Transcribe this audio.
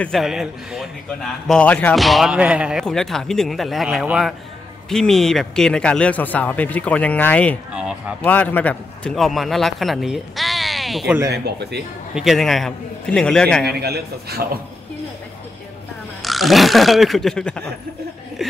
แซวเล่น คุณโบ๊ทนี่ก็นะ บอสครับบอสแหมผมอยากถามพี่หนึ่งตั้งแต่แรกแล้วว่า พี่มีแบบเกณฑ์ในการเลือกสาวๆเป็นพิธีกรยังไง อ๋อครับ ว่าทำไมแบบถึงออกมาน่ารักขนาดนี้ ทุกคนเลย เกณฑ์ยังไงบอกไปสิ มีเกณฑ์ยังไงครับ พี่หนึ่งเขาเลือกไง ในการเลือกสาว พี่หนึ่งไปขุดเยอะตามา ไม่คุณจะรู้ได้